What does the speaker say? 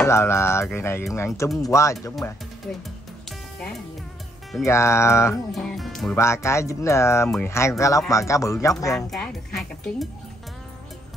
Là kỳ này cũng ăn chúng quá chúng mà. Tính ra 13 cái dính 12 con cá lóc mà cá bự nhóc nha. Cá được 2 cặp trứng.